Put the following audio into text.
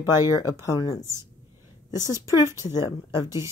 By your opponents. This is proof to them of